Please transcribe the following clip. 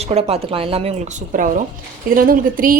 கூட பார்த்துக்கலாம். எல்லாமே உங்களுக்கு சூப்பராக வரும். இதில் வந்து உங்களுக்கு 3.